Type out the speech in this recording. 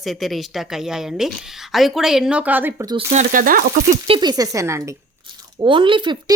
అయితే రీస్టాక్ అయ్యాయండి. అవి కూడా ఎన్నో కాదు, ఇప్పుడు చూస్తున్నారు కదా, ఒక 50 పీసెస్ ఏనండి. ఓన్లీ 50.